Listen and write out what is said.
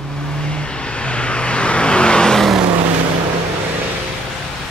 (no speech)